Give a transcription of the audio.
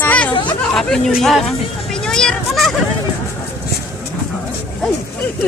Happy New Year. Happy New Year pala.